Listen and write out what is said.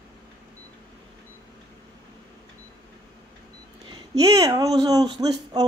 Yeah, I was